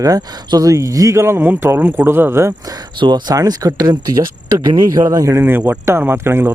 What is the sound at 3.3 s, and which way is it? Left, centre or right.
Speech, right.